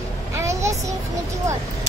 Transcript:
Avengers Infinity War.